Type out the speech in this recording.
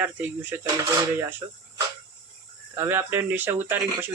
થઈ ગયું છે, તમે જોઈ રહ્યા છો. હવે આપણે નીચે ઉતારીને પછી.